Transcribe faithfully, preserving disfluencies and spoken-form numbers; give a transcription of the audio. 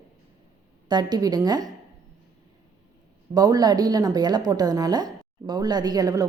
தட்டி விடுங்க. பவுலில் அடியில் நம்ம இலை போட்டதுனால பவுலில் அதிக அளவில்.